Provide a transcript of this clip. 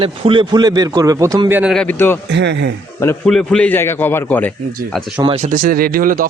ফুলে ফুলে বের করবে প্রথম বিয়ানের গাভী তো। হ্যাঁ হ্যাঁ, মানে ফুলে ফুলেই জায়গা কভার করে। জি। আচ্ছা, সময়ের সাথে সাথে রেডি হলে তখন।